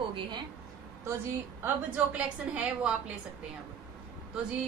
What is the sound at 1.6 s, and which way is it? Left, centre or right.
A woman's voice, centre.